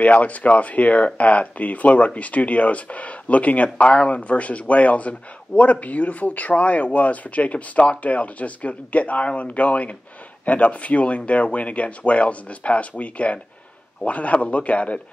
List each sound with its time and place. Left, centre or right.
0.0 s speech: left